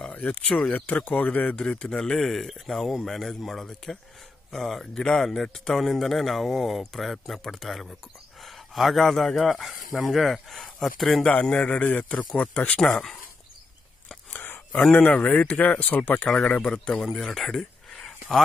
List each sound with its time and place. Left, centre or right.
0.0 s a man's voice: centre
11.2 s speech: centre
11.8 s a man's voice: left
12.4 s speech: centre
14.3 s a sound: left
15.1 s speech: left
16.3 s speech: centre